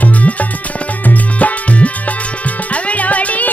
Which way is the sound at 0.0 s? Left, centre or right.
Left.